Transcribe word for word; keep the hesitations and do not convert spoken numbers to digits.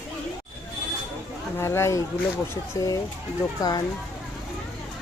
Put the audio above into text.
মেলায় এগুলো বসেছে দোকান।